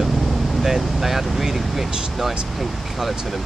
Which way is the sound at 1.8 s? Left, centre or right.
Right.